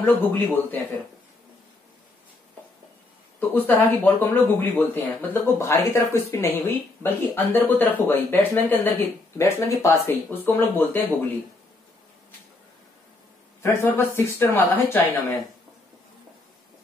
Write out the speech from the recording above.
लोग गुगली बोलते हैं। फिर तो उस तरह की बॉल को हम लोग गुगली बोलते हैं। मतलब वो बाहर की तरफ को स्पिन नहीं हुई बल्कि अंदर को तरफ हो गई, बैट्समैन के अंदर की, बैट्समैन के पास गई, उसको हम लोग बोलते हैं गुगली। फ्रेंड्स हमारे पास 6 टर्म आता है चाइना मैन।